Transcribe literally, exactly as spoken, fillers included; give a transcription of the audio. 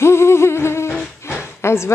As